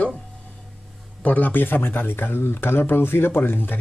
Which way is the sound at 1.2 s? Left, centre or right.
Left.